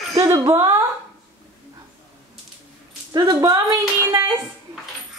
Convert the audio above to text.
Tudo bom? Tudo bom, meninas?